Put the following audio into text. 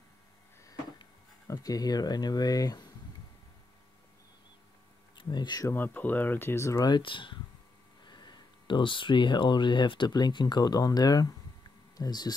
Okay, here anyway. Make sure my polarity is right. Those three already have the blinking code on there, as you